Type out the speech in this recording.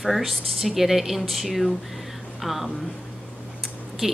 First, to get it into, get